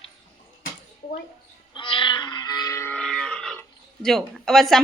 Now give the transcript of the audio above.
જો અવાજ.